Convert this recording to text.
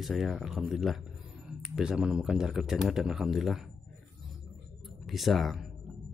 Saya alhamdulillah bisa menemukan cara kerjanya dan alhamdulillah bisa.